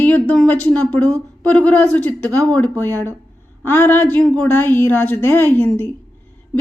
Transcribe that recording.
యుద్ధం వచ్చినప్పుడు పొరుగురాజు చిత్తుగా ఓడిపోయాడు. ఆ రాజ్యం కూడా ఈ రాజుదే అయ్యింది.